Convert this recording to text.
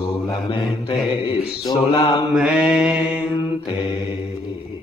Solamente, solamente.